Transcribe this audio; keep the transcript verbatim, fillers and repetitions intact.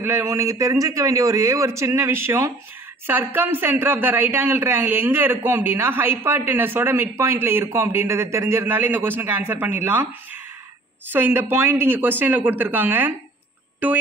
இதில் நீங்கள் தெரிஞ்சுக்க வேண்டிய ஒரே ஒரு சின்ன விஷயம், circumcentre of the right angle triangle எங்கே இருக்கும் அப்படின்னா ஹைபாட்டினஸோட மிட் பாயிண்ட்ல இருக்கும் அப்படின்றத தெரிஞ்சிருந்தாலே இந்த கொஸ்டினுக்கு ஆன்சர் பண்ணிடலாம். ஸோ இந்த பாயிண்ட் இங்கே கொஸ்டினில் கொடுத்துருக்காங்க. டூ.